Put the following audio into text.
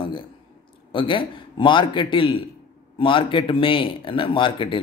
Okay, மார்க்கெட்டில், market மே என்ன மார்க்கெட்டில்.